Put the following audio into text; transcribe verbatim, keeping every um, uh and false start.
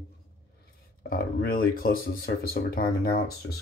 uh, really close to the surface over time, and now it's just